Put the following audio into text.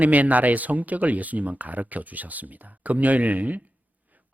하나님의 나라의 성격을 예수님은 가르쳐 주셨습니다. 금요일.